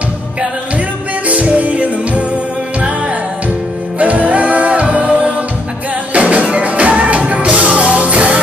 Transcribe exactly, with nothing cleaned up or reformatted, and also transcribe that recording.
Got a little bit of shade in the moonlight. Oh, I got a little bit of light in the wrong time.